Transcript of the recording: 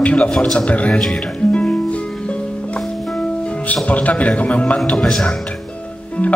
Più la forza per reagire. Insopportabile come un manto pesante.